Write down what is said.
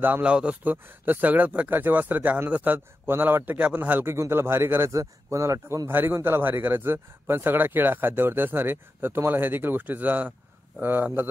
दाम लावत असतो. तर सगळ्याच प्रकारचे वस्त्र ते आणत असतात. कोणाला वाटतं की आपण हलकं घेऊन त्याला भारी करायचं, कोणाला वाटतं आपण भारी घेऊन त्याला भारी करायचं, पण सगळा खेळ हा खाद्यावरती असणार आहे. तर तुम्हाला ह्या देखील गोष्टीचा अंदाज.